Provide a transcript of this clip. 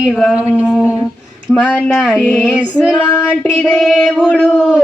జీవము. మన యేసులాంటి దేవుడు.